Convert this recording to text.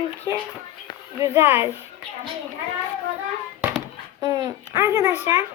Güzel. Arkadaşlar.